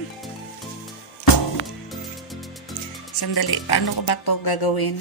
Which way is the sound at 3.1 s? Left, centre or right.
Left.